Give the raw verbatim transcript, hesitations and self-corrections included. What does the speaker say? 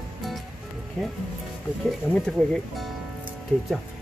이렇게 이렇게 양면 테이프가 이렇게 돼 있죠.